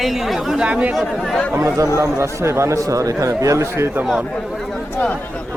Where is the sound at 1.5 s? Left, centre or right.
Right.